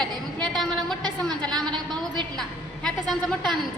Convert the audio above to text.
मग ह्यात आम्हाला मोठा सन्मान झाला, आम्हाला भाऊ भेटला, ह्यातच आमचा मोठा आनंद.